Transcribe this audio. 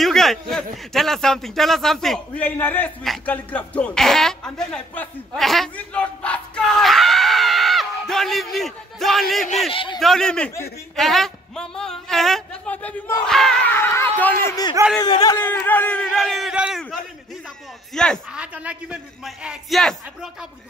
You guys, tell us something. Tell us something. So we are in a race with Khaligraph Jones. And then I pass him. Is it not Pascal? Don't leave me. Don't leave me. Don't leave me. Mama. That's my baby mama. Don't leave me. Don't leave me. Don't leave me. Don't leave me. Don't leave me. Don't leave me. Don't leave me. This is a box. Yes. I had an argument with my ex. Yes. I broke up with